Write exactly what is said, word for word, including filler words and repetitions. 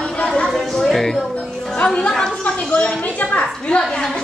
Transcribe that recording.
Oke. Pak Wila harus pakai goyang meja, Pak. Wila.